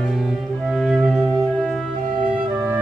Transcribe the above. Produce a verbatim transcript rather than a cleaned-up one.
(no speech)